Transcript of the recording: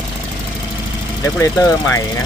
Regulator ใหม่นะ